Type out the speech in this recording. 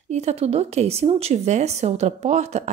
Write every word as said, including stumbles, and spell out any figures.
E tá tudo ok. Se não tivesse a outra porta,